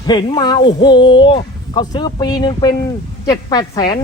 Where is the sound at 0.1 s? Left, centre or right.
Centre.